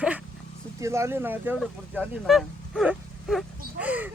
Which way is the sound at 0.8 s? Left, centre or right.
Centre.